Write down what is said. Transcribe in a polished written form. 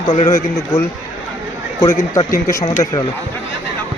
দলের হয়ে কিন্তু গোল করে কিন্তু তার টিমকে সমতায় ফেরালো।